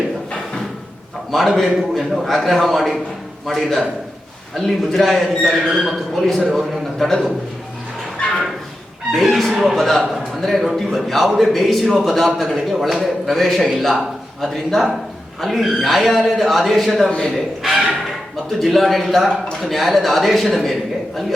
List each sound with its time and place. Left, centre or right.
1.3 s a man's voice: centre
9.1 s a man's voice: centre
17.1 s a man's voice: centre
17.3 s a sound: centre
18.6 s a man's voice: centre